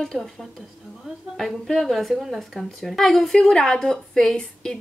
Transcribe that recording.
Volte ho fatto sta cosa? Hai completato la seconda scansione. Hai configurato Face ID.